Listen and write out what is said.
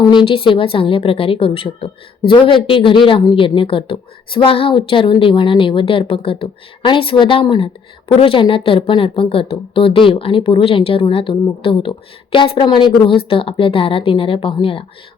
पाहुण्यांची सेवा चांगल्या प्रकारे करू शकतो. जो व्यक्ती घरी राहून यज्ञ करतो, स्वाहा उच्चारून देवांना नैवेद्य अर्पण करतो आणि स्वदा म्हणत पूर्वजांना तर्पण अर्पण करतो, तो देव आणि पूर्वजांच्या ऋणातून मुक्त होतो. त्याचप्रमाणे गृहस्थ आपल्या दारात येणाऱ्या पाहुण्याला